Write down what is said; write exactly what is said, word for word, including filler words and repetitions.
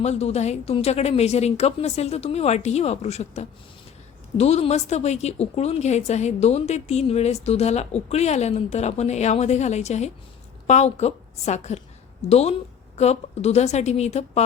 दूध आहे. तुमच्याकडे मेजरिंग कप नसेल तर तुम्ही वाटीही वापरू शकता. दूध मस्तपैकी उकळून घ्यायचं आहे. दोन ते तीन वेळेस दुधाला उकळी आल्यानंतर आपण यामध्ये घालायचे आहे पाव कप साखर. दोन कप दुधासाठी मी इथं पाव.